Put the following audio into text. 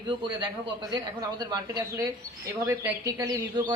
Review করে দেখাবো আপনাদের। এখন আমাদের মার্কেটে আসলে এভাবে প্র্যাকটিক্যালি রিভিউ।